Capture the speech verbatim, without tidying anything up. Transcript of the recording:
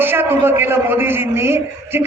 वर्षात उभं केलं मोदीजींनी. जी.